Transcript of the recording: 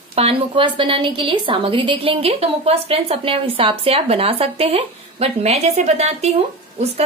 पान मुखवास बनाने के लिए सामग्री देख लेंगे। तो मुखवास फ्रेंड्स अपने हिसाब से आप बना सकते हैं, बट मैं जैसे बनाती हूँ उसका।